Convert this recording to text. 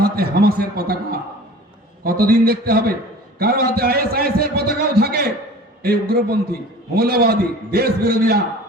হাতে হামাসের পতাকা কতদিন দেখতে হবে? কারো হাতে আইএসআইএস এর পতাকাও থাকে। এই উগ্রপন্থী, মৌলবাদী, দেশ বিরোধীরা।